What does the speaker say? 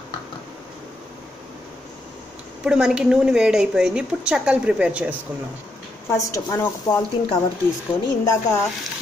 ఇప్పుడు మనకి నూనె వేడైపోయింది. ఇప్పుడు చెక్కలు ప్రిపేర్ చేసుకుందాం. ఫస్ట్ మనం ఒక పాలిథీన్ కవర్ తీసుకొని ఇందాక